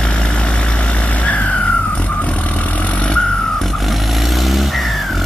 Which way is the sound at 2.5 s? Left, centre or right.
Left.